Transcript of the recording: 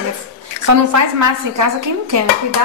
Só não faz massa em casa quem não quer, né? Cuidado.